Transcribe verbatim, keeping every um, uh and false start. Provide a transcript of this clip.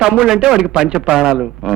తమ్ముళ్ళు అంటే వాడికి పంచ ప్రాణాలు.